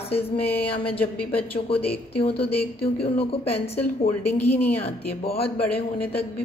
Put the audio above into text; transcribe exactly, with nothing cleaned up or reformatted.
Classes में या मैं जब भी बच्चों को देखती हूँ तो देखती हूँ कि उन लोगों को पेंसिल होल्डिंग ही नहीं आती है। बहुत बड़े होने तक भी।